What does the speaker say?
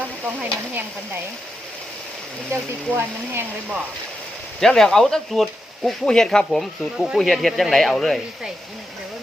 ต้องให้มันแห้งปานใด เจ้าสิกลัวมันแห้งเลยบอก เดี๋ยวเอาแต่สูตรกุ๊กผู้เฮ็ดครับผมสูตรกุ๊กผู้เฮ็ดเฮ็ดจังไดเอาเลย ใส่กินเดี๋ยว